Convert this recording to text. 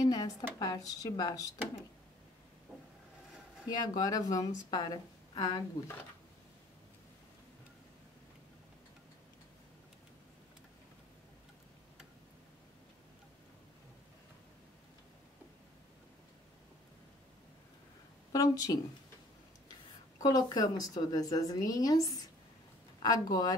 E nesta parte de baixo também. E agora, vamos para a agulha. Prontinho. Colocamos todas as linhas. Agora,